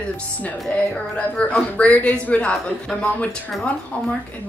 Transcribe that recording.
Snow day or whatever. On the rare days we would have them, my mom would turn on Hallmark and